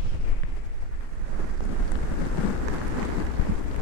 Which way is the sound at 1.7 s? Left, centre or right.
Left.